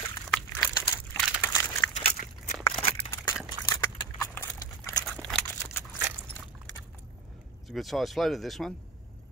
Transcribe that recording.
It's a good size floater, this one.